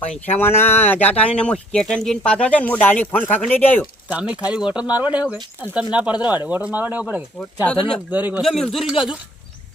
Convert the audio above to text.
પૈસા માના જાતા ને હું ચેતનજીને પાછો છે ને હું ડાયરેક્ટ ફોન ખખડી દેયો. તમે ખાલી વોટર મારવા દેવો કે અને તમે ના પડતરા વાડે વોટર મારવા દેવો પડે કે સાધન દરેક વસ્તુ. જો મિલતું રહ્યું હજુ.